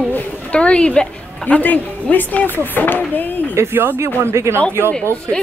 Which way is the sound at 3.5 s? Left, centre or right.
Right.